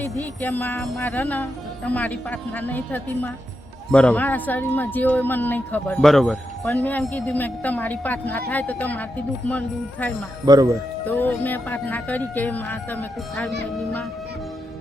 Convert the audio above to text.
લીધી કે માં, મારે ને તમારી પ્રાર્થના નહીં થતી માં. મારા શરીરમાં જે હોય મને નહીં ખબર. પણ મેં એમ કીધું, મેં કે તમારી પ્રાર્થના થાય તો તમારાથી દુઃખ મને દૂર થાય માં. તો મેં પ્રાર્થના કરી કે માં, તમે કુખાર મેલી માં.